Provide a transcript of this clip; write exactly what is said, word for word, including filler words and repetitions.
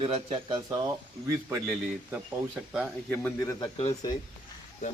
मंदिराच्या कळसावर वीज पडलेली आहे. तर पाहू शकता, हे मंदिराचा कळस आहे. त्या.